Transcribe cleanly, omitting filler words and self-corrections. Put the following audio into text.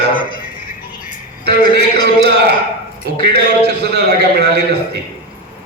तर विनायक राऊतला उकिरड्यावरची सुद्धा जागा मिळाली नसती.